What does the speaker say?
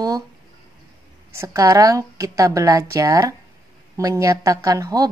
Sekarang kita belajar menyatakan hobi.